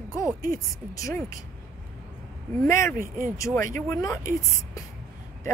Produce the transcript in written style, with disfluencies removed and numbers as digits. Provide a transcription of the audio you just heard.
Go eat, drink, merry, enjoy. You will not eat.